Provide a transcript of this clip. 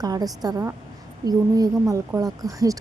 ಕಾಡಿಸ್ತಾರ. ಇವನು ಈಗ ಮಲ್ಕೊಳಕ್ಕೆ ಇಷ್ಟು.